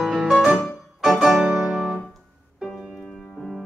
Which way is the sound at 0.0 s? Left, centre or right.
Centre.